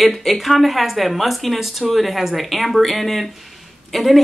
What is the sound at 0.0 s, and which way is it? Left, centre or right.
A woman's voice, centre.